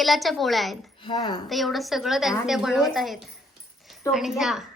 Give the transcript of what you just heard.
तेलाच्या पोळ्या आहेत. हा. तर एवढं सगळं त्यांचे बनवत आहेत. आणि ह्या.